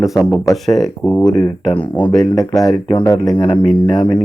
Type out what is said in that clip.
സംഭവം. പക്ഷേ കൂരിരുട്ടാണ്. മൊബൈലിന്റെ ക്ലാരിറ്റി കൊണ്ടറിയില്ല ഇങ്ങനെ മിന്നാമിനി.